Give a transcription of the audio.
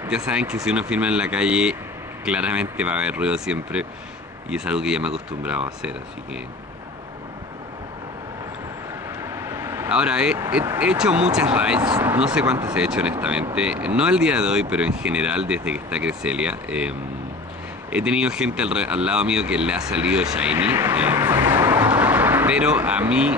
Ya saben que si uno filma en la calle, claramente va a haber ruido siempre. Y es algo que ya me he acostumbrado a hacer, así que... Ahora, he hecho muchas raids, no sé cuántas he hecho honestamente. No el día de hoy, pero en general desde que está Cresselia. He tenido gente al lado mío que le ha salido Shiny. Pero a mí